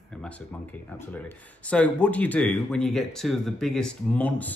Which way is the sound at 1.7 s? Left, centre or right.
Centre.